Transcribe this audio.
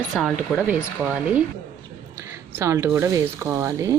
Salt కూడా వేసుకోవాలి.